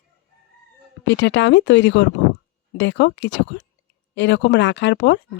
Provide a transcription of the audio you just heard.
পিঠাটা আমি তৈরি করব। দেখো কিছুক্ষণ এরকম রাখার পর।